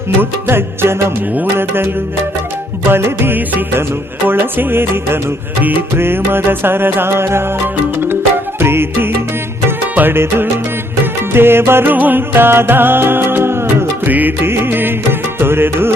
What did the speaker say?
ಮುತ್ತಜ್ಜನ ಮೂಲದಲು ಬಲೆ ಬೀಸಿಹನು ಕೊಳಸೇರಿಹನು ಈ ಪ್ರೇಮದ ಸರದಾರ. ಪ್ರೀತಿ ಪಡೆದು ದೇವರು ಉಂಟಾದ, ಪ್ರೀತಿ ತೊರೆದು.